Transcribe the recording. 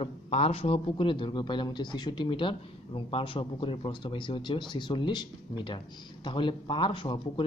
পাড় সহ পুকুরের দৈর্ঘ্য পাইলাম হচ্ছে 66 মিটার এবং পাড় সহ পুকুরের প্রস্থ পাইছি হচ্ছে 46 মিটার। তাহলে পাড় সহ পুকুরের